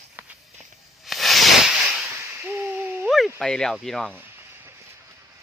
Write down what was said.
โอ้ยไปแล้วพี่น้อง